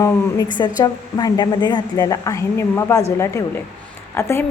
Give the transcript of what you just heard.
मिक्सरच्या भांड्यामध्ये घातलेलं आहे, निम्मा बाजूला ठेवले. आता हे.